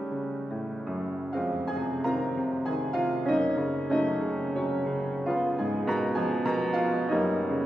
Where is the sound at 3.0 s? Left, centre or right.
Centre.